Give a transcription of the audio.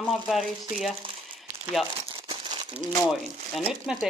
Samanvärisiä ja noin. Ja nyt me